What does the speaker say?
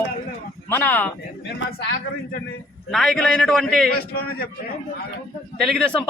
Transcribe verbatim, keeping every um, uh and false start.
మన నాయకులైనటువంటి తెలుగుదేశం.